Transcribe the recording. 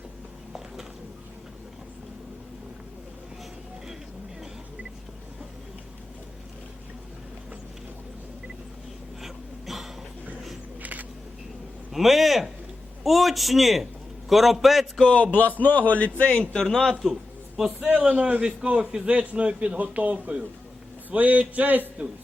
Ми, учні Коропецького обласного ліцею-інтернату з посиленою військово-фізичною підготовкою, своєю честю.